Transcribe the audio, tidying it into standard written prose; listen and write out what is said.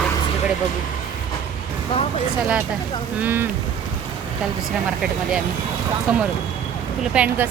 दुसरीकडे बघू. चला आता. चल, दुसऱ्या मार्केटमध्ये आम्ही समोर. तुला पॅन्ट.